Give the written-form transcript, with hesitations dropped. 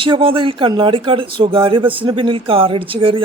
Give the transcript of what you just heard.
ദേശീയപാതയിൽ കണ്ണാടിക്കാട് സ്വകാര്യ ബസ്സിന് പിന്നിൽ കാറിടിച്ചു കയറി.